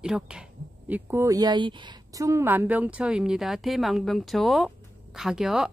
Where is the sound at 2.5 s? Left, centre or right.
Right.